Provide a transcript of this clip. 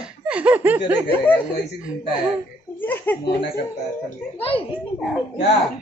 कुछ नहीं करेगा वो, ऐसे घूमता है आके मौना करता है। चलिए क्या।